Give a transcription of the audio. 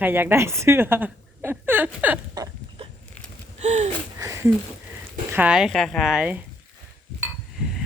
ครอยากได้เสื้อ ขายค่ะขาย